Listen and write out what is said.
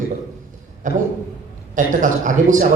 করে। এবং একটা কাজ আগে বলছি, আবার।